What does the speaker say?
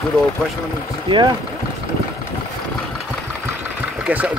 Good old pressure on it. Yeah. I guess that'll